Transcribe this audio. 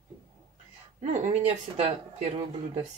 Ну, у меня всегда первое блюдо.